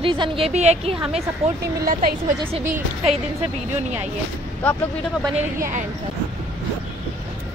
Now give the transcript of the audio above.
Reason ये भी है कि हमें सपोर्ट नहीं मिल रहा था, इस वजह से भी कई दिन से वीडियो नहीं आई है। तो आप लोग वीडियो में बने रहिए एंड तक।